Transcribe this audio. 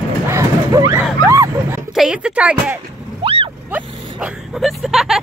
Take it to Target. What was that?